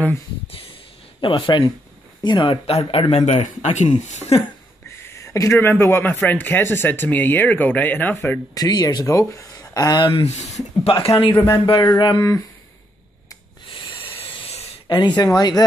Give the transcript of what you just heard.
My friend, you know, I remember, I can remember what my friend Keza said to me a year ago, right enough, or 2 years ago. But I can't even remember anything like